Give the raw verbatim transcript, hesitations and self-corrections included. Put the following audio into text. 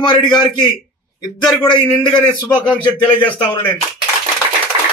రెడ్డి గారికి ఇద్దరు కూడా ఈ నిండుగానే శుభాకాంక్షలు తెలియజేస్తా ఉన్నాను నేను.